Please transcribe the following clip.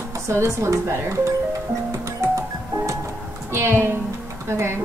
So this one's better. Yay. Okay.